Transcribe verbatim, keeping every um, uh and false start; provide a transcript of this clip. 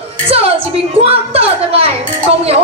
做一面官倒转来，讲。